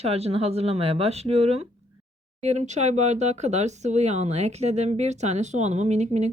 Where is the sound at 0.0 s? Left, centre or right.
Right.